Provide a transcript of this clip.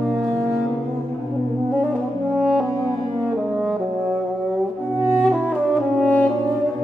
(no speech)